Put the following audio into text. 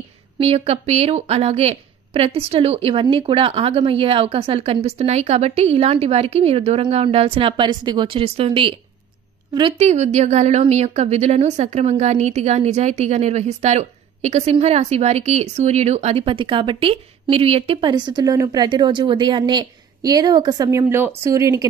మీ యొక్క పేరు అలాగే ప్రతిష్టలు ఇవన్నీ కూడా ఆగమయ్యే అవకాశాలు కనిపిస్తున్నాయి. కాబట్టి ఇలాంటి వారికి మీరు దూరంగా ఉండాల్సిన పరిస్థితి గోచరిస్తుంది. వృత్తి ఉద్యోగాలలో మీ యొక్క విధులను సక్రమంగా, నీతిగా, నిజాయితీగా నిర్వహిస్తారు. ఇక సింహరాశి వారికి సూర్యుడు అధిపతి కాబట్టి మీరు ఎట్టి పరిస్థితుల్లోనూ ప్రతిరోజు ఉదయాన్నే ఏదో ఒక సమయంలో సూర్యునికి